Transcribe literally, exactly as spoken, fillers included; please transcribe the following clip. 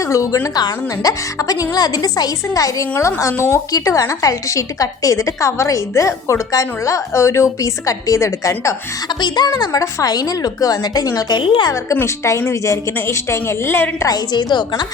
Glue gun കാണുന്നുണ്ട്. അപ്പോൾ നിങ്ങൾ അതിന്റെ സൈസും കാര്യങ്ങളും നോക്കിയിട്ട് വേണം felt sheet cut ചെയ്തിട്ട് കവർ ചെയ്ത് കൊടുക്കാനുള്ള ഒരു പീസ് കട്ട് ചെയ്തെടുക്കാൻ കേട്ടോ. അപ്പോൾ ഇതാണ് നമ്മുടെ ഫൈനൽ ലുക്ക് വന്നിട്ട്. നിങ്ങൾക്ക് എല്ലാവർക്കും ഇഷ്ടമായി എന്ന് വിചാരിക്കുന്നു. ഇഷ്ടമായെങ്കിൽ എല്ലാവരും ട്രൈ ചെയ്ത് നോക്കണം.